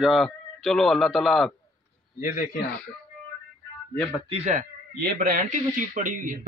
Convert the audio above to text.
चलो अल्लाह ताला। ये देखें यहाँ पे, ये 32 है। ये ब्रांड की कोई चीज पड़ी हुई है।